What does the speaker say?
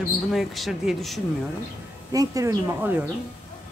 Bu buna yakışır diye düşünmüyorum. Renkleri önüme alıyorum.